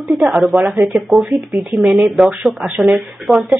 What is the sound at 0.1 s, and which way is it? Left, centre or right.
Speech, centre.